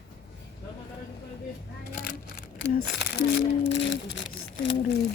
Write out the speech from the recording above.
Plastic storage.